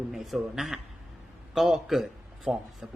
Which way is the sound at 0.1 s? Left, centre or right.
Centre.